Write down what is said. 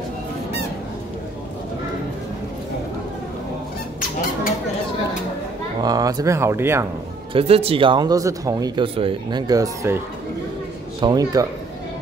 哇，这边好亮哦！可是这几个好像都是同一个水，那个水，同一个。